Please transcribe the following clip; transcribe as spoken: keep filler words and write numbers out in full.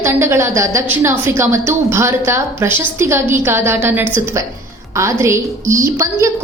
ತಂಡಗಳಾದ ದಕ್ಷಿಣ Africa ಮತ್ತು ಭಾರತ ಪ್ರಶಸ್ತಿಗಾಗಿ ಕಾದಾಟ ನಡೆಸುತ್ತವೆ. ಆದರೆ ಈ ಪಂದ್ಯಕ್ಕೂ.